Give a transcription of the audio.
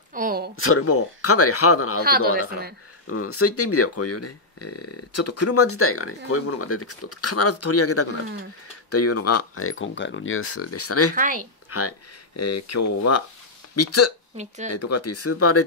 それもかなりハードなアウトドアだから。ハードですね。うん、そういった意味ではこういうね、ちょっと車自体がね、こういうものが出てくると必ず取り上げたくなるというのが、今回のニュースでしたね。はい。はい。今日は3つ。 3つ。ドカティスーパーレ